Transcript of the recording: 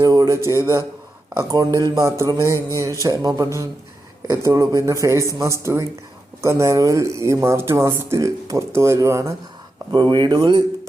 കൂടെ ചെയ്ത അക്കൗണ്ടിൽ മാത്രമേ ഇനി ക്ഷേമ പെൻഷൻ എത്തുള്ളൂ. പിന്നെ ഫേസ് മസ്റ്ററിങ് ഒക്കെ നിലവിൽ ഈ മാർച്ച് മാസത്തിൽ പുറത്തു വരുവാണ്. അപ്പോൾ വീടുകളിൽ.